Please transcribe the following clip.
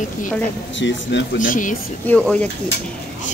เขาเรียก ชีสนะคุณนะ ชีส กิวโอยากิ。